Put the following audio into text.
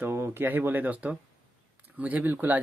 तो क्या ही बोले दोस्तों, मुझे बिल्कुल आज।